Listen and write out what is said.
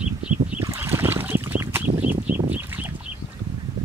(no speech)